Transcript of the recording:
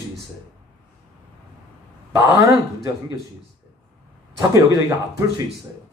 수 있어요. 많은 문제가 생길 수 있어요. 자꾸 여기저기가 아플 수 있어요.